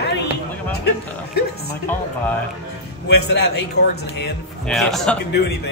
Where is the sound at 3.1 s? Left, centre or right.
Left.